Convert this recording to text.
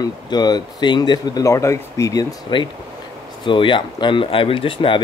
saying this with a lot of experience, right? So yeah, and I will just navigate.